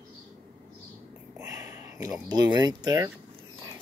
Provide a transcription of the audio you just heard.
Little blue ink there.